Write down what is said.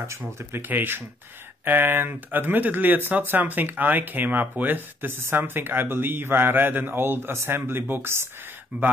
Multiplication. And admittedly, it's not something I came up with. This is something I believe I read in old assembly books by